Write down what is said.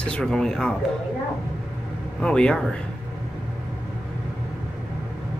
Says we're going up. Going up. Oh, we are.